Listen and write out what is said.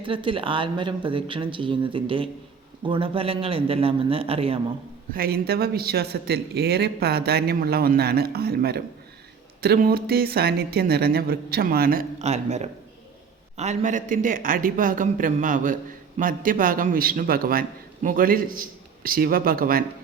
ക്ഷേത്രത്തിൽ ആൽമരം പ്രദക്ഷിണം ചെയ്യുന്നതിന്റെ ഗുണഫലങ്ങൾ എന്തെല്ലാമെന്ന് അറിയാമോ? ഹൈന്ദവ വിശ്വാസത്തിൽ ഏറെ പ്രാധാന്യമുള്ള ഒന്നാണ് ആൽമരം. ത്രിമൂർത്തി സാന്നിധ്യം നിറഞ്ഞ വൃക്ഷമാണ് ആൽമരം. ആൽമരത്തിന്റെ അടിഭാഗം ബ്രഹ്മാവ്, മധ്യഭാഗം വിഷ്ണു ഭഗവാൻ, മുകളിൽ ശിവഭഗവാൻ.